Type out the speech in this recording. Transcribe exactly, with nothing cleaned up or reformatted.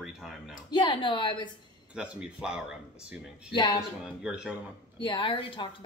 Every time now. Yeah, no, I was. Because that's gonna be flour, I'm assuming. She got this Yeah, I'm- one. You already showed them? Yeah, I already talked about.